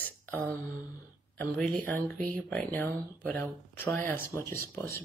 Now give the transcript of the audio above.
I'm really angry right now, but I'll try as much as possible.